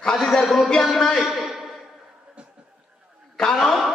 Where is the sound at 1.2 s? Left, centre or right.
Centre.